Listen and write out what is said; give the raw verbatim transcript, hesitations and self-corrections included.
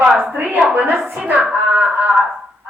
ಸ್ತ್ರೀಯ ಮನಸ್ಸಿನ ಆ, ಆ.